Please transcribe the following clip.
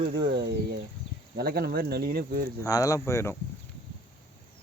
இது விளக்கெண்ண மாதிரி நழுவினே போயிருது. அதெல்லாம் போயிடும்.